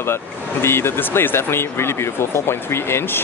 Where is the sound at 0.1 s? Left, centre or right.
Left.